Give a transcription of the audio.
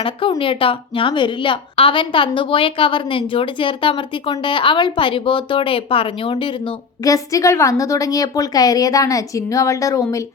കണക്ക ഉണ്ണിയേട്ടാ, ഞാൻ വരില്ല. അവൻ തന്നുപോയ കവർ നെഞ്ചോട് ചേർത്ത് അമർത്തിക്കൊണ്ട് അവൾ പരിഭവത്തോടെ പറഞ്ഞുകൊണ്ടിരുന്നു. ഗസ്റ്റുകൾ വന്നു തുടങ്ങിയപ്പോൾ കയറിയതാണ് ചിന്നു അവളുടെ റൂമിൽ.